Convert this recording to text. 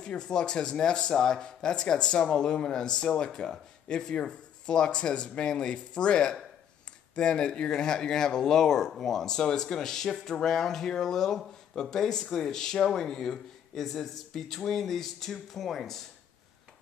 If your flux has nefsci, that's got some alumina and silica. If your flux has mainly frit, then you're gonna have a lower one. So it's gonna shift around here a little, but basically it's showing you is it's between these 2 points.